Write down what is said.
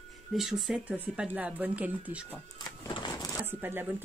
Les chaussettes, c'est pas de la bonne qualité, je crois. Ah, c'est pas de la bonne qualité.